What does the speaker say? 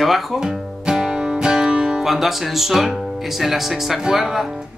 Abajo. Cuando hacen sol es en la sexta cuerda.